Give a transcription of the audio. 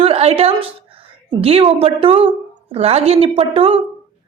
Items: ghee ಒಬ್ಬಟ್ಟು, ರಾಗಿ ನಿಪ್ಪಟ್ಟು.